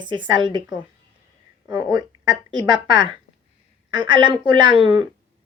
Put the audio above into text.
Si Zaldy Co. Oo, at iba pa. Ang alam ko lang,